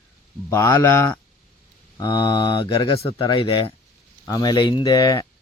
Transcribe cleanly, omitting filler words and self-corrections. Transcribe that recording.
ಬಾಲ ಗರಗಸ ಥರ ಇದೆ. ಆಮೇಲೆ ಹಿಂದೆ.